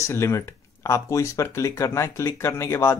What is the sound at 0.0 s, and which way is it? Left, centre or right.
Speech, left.